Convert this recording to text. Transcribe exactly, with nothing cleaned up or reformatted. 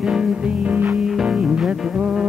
Can be that the